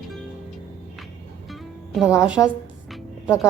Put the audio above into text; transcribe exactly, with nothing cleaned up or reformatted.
बघा, अशाच प्रकार.